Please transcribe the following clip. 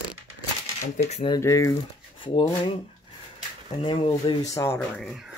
I'm fixing to do foiling, and then we'll do soldering.